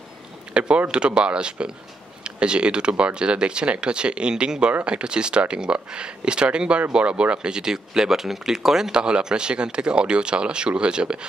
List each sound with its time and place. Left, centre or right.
0.6 s speech: right
7.6 s speech: centre
8.9 s speech: right